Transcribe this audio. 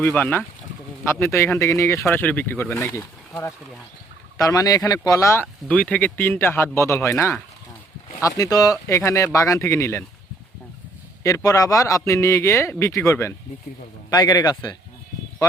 রবিবার না? আপনি তো এখান থেকে নিয়ে গিয়ে সরাসরি বিক্রি করবেন নাকি? সরাসরি, হ্যাঁ। তার মানে এখানে কলা 2 থেকে 3টা হাত বদল হয় না? হ্যাঁ। আপনি তো এখানে বাগান থেকে নিলেন, হ্যাঁ। এরপর আবার আপনি নিয়ে গিয়ে বিক্রি করবেন বিক্রি করবো, হ্যাঁ। পাইকারের কাছে।